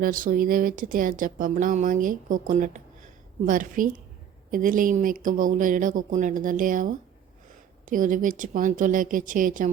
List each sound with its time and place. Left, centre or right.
0.0 s speech: right